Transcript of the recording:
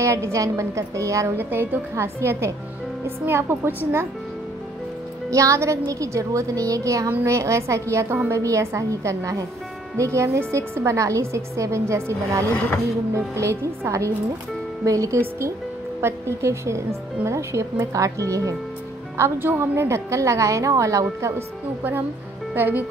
Design बनकर तैयार हो जाता है। ये तो खासियत है, इसमें आपको कुछ ना याद रखने की ज़रूरत नहीं है कि हमने ऐसा किया तो हमें भी ऐसा ही करना है। देखिए हमने 6 बना ली, 6 7 जैसी बना ली, जितनी हमने क्ले थी सारी हमने बेल के उसकी पत्ती के मतलब शेप में काट लिए हैं। अब जो हमने ढक्कन लगाया है ना ऑल आउट का, उसके ऊपर हम फेविकॉल।